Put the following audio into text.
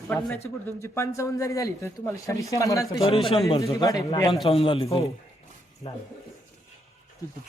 50च्या पुढे तुमची 55 जरी झाली तर तुम्हाला 50 ते तरी 100 का? 55 झाली तरी. हो, लागेल.